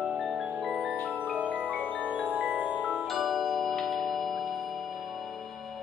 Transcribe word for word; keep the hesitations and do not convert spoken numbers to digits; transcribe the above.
(no speech)